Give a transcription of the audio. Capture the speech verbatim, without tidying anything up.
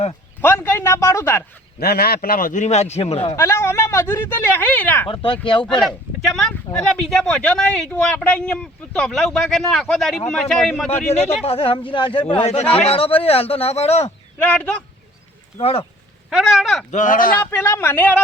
Phone કઈ ના પાડું તાર. ના ના, પેલા મજૂરી માં છે હમણાં. અલા અમે મજૂરી તો લે હી રા. પણ તોય કેવું પડે. ચમાન એટલે બીજા બોજો નહીં તો આપણે અહીંયા તોબલા ઉભા કરીને આખો દાડી મચાવી મજૂરી નહીં લે. પાસે સમજીને હાલ છે, પણ હાલ તો ના પાડો પરી, હાલ તો ના પાડો. લે હટજો. લડો. હેડો હેડો. જો હેડો. અલા પેલા મને.